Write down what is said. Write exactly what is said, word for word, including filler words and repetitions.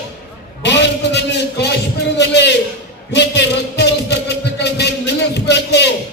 ಭಾರತದಲ್ಲಿ, ಕಾಶ್ಮೀರದಲ್ಲಿ ಇವತ್ತು ರಕ್ತ ಹರಿಸ್ತಕ್ಕಂಥ ಕೆಲಸ ನಿಲ್ಲಿಸಬೇಕು.